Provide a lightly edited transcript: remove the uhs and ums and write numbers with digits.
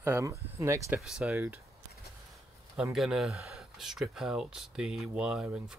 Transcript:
Next episode I'm gonna strip out the wiring for